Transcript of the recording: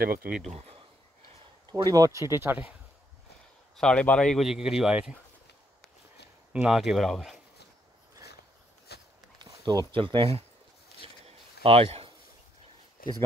वक्त भी धूप, थोड़ी बहुत छींटे छाटे 12:30-1 बजे के करीब आए थे, ना के बराबर। तो अब चलते हैं। आज इस।